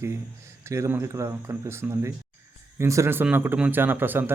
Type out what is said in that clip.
క్లియర్గా మనకి ఇక్కడ కనిపిస్తుందండి. ఇన్సూరెన్స్ ఉన్న కుటుంబం చాలా ప్రశాంతంగా.